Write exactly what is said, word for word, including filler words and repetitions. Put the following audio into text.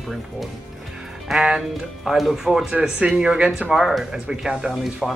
Important. And I look forward to seeing you again tomorrow as we count down these final.